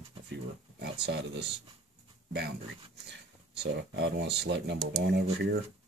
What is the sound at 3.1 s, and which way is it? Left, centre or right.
Speech, right.